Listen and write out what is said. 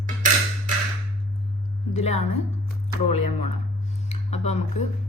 ഇതിലാണ് റോൾ ചെയ്യാൻ പോണത്. അപ്പോൾ നമുക്ക്